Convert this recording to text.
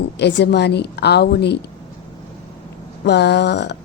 యజమాని ఆవుని.